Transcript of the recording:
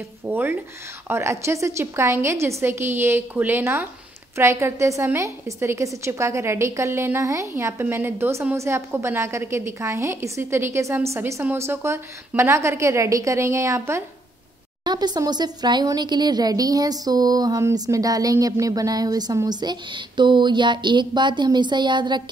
Fold और अच्छे से चिपकाएंगे जिससे कि ये खुले ना फ्राई करते समय। इस तरीके से चिपका के रेडी कर लेना है। यहाँ पे मैंने 2 समोसे आपको बना करके दिखाए हैं। इसी तरीके से हम सभी समोसों को बना करके रेडी करेंगे। यहाँ पे समोसे फ्राई होने के लिए रेडी हैं। सो हम इसमें डालेंगे अपने बनाए हुए समोसे। तो या एक बात हमेशा याद रखें।